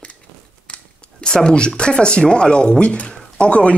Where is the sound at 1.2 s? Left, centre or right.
Centre.